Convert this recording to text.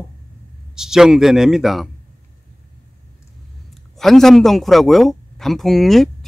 지정된 애입니다. 환삼덩쿠라고요. 단풍잎.